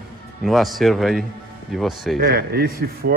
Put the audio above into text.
No acervo aí de vocês. É, esse